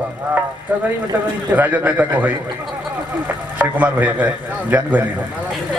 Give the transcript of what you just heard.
राजद नेता को होई शिव कुमार भैया के जान गए नहीं।